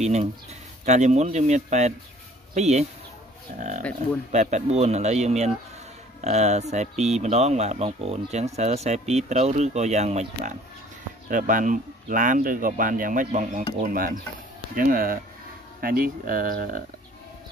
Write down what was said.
ហ្នឹងកាលពីមុនយើងមាន82ហ៎ 84 884ឥឡូវយើងមាន42ម្ដងបាទបងប្អូនអញ្ចឹងសើ42ត្រូវឬក៏យ៉ាងម៉េចបាទត្រូវបានឡានឬក៏បានយ៉ាងម៉េចបងប្អូនបាទអញ្ចឹងថ្ងៃនេះ។